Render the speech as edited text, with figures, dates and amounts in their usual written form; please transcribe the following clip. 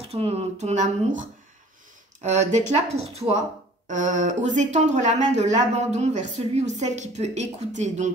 Ton amour, d'être là pour toi, oser tendre la main de l'abandon vers celui ou celle qui peut écouter. Donc,